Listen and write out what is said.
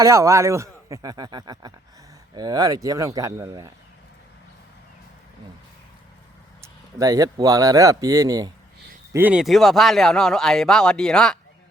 แล้วว่าเร็ว เออได้เก็บนำกันนั่นแหละ ได้เฮ็ดปวกแล้วเด้อปีนี้ ปีนี้ถือว่าผ่านแล้วเนาะไอ้บ้าออดดีเนาะ